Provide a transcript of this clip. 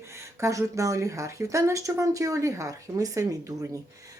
Кажуть на олігархів. Та на що вам ті олігархи? Ми самі дурні.